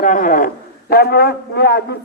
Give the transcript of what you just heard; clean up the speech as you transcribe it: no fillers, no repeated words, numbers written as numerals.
राहणार आहोत. त्यामुळे मी आधी.